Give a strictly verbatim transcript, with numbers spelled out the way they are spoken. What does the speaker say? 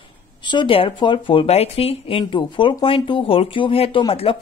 So therefore four by three into four point two whole cube है तो मतलब।